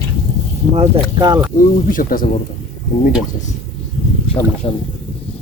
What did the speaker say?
মাছটা কাল। ওই পিছনটা আছে বড়টা, মিডিয়াম সাইজ। সামনে সামনে।